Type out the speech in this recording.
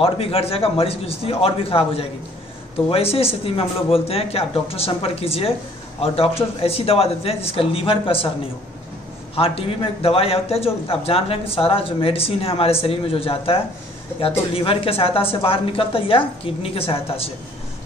और भी घट जाएगा, मरीज की स्थिति और भी ख़राब हो जाएगी। तो वैसे स्थिति में हम लोग बोलते हैं कि आप डॉक्टर संपर्क कीजिए और डॉक्टर ऐसी दवा देते हैं जिसका लीवर पर असर नहीं हो। हाँ, टीबी में एक दवाई होता है जो आप जान रहे हैं कि सारा जो मेडिसिन है हमारे शरीर में जो जाता है या तो लीवर के सहायता से बाहर निकलता है या किडनी के सहायता से।